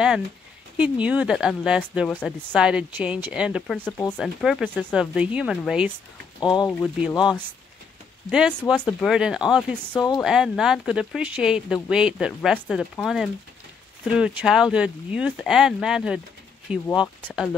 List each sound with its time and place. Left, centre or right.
0.7 s speech: centre
6.4 s speech: centre
6.7 s speech: centre